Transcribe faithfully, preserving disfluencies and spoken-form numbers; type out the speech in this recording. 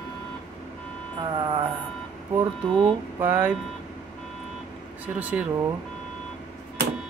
Uh, four two five zero zero.